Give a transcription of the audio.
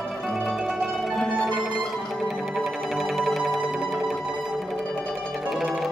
(no speech)